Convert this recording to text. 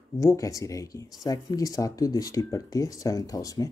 वो कैसी रहेगी। सैटर्न की सातवीं दृष्टि पड़ती है सेवेंथ हाउस में।